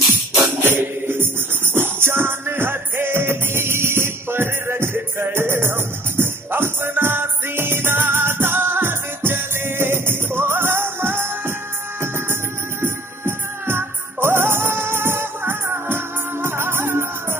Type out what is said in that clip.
वंदे। जान हथेली पर रख कर हम अपना सीना तान चले। ओ माँ, ओ माँ।